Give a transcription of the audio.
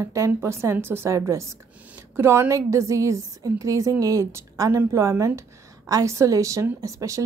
10% suicide risk. Chronic disease, increasing age, unemployment, isolation, especially.